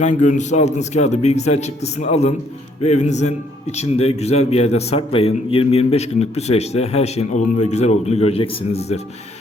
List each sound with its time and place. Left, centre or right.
0.0 s a man's voice: left